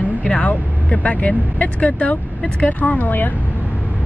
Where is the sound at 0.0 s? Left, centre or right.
Left.